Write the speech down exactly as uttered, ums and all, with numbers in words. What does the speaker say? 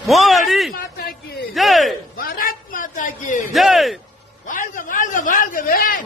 மோடி மாதா கி ஜெய். பாரத் மாதா கி ஜெய். வாழ்க வாழ்க வாழ்கவே.